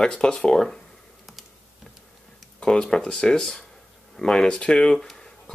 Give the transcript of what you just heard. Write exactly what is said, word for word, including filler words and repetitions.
X plus four, close parentheses, minus two,